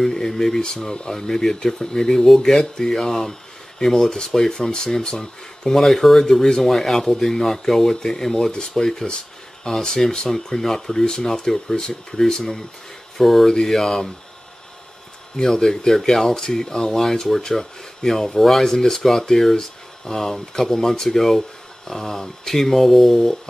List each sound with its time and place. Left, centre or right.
0.4 s speech: centre
2.2 s speech: centre; by 5.7 s left
5.7 s speech: centre
6.6 s speech: centre
13.2 s speech: centre
15.4 s speech: centre
15.9 s speech: centre
16.3 s speech: centre